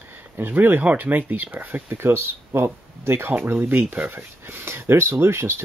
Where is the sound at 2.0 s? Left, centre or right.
Right.